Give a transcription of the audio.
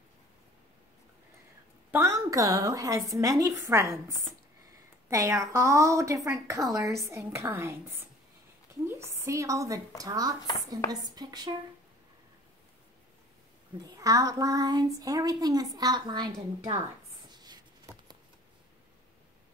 Bongo has many friends. They are all different colors and kinds. Can you see all the dots in this picture? The outlines, everything is outlined in dots.